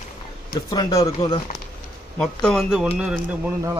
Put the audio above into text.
டிஃப்ரெண்ட்டாக இருக்கும். அதான் மொத்தம் வந்து 1, 2, 3, 4.